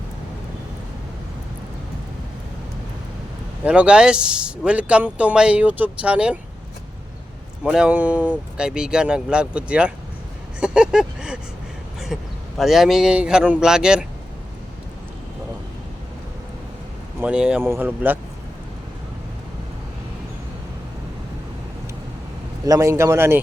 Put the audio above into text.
Hello guys, welcome to my YouTube channel. Muna yung kaibigan nag-vlog po siya. Pareha mi karon vlogger. Oo. Mo ni among hollow block. Ila maingka man ani.